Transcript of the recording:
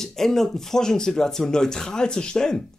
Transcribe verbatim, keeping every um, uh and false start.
Ändernden Forschungssituation neutral zu stellen.